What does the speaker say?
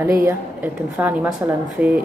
عملية تنفعني مثلا في.